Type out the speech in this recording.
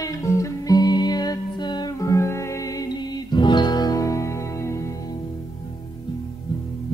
To me it's a rainy day.